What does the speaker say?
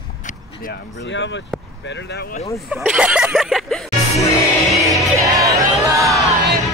Yeah, I'm really. See how much better that was? It was better.